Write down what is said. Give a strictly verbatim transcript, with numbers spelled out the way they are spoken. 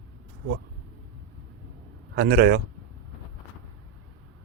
우와, 가늘어요.